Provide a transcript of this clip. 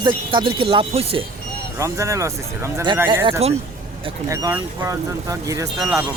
তাদেরকে লাভ হয়েছে? রমজানে লস হয়েছে, রমজানের আগে। এখন এখন এখন পর্যন্ত গৃহস্থ লাভবান।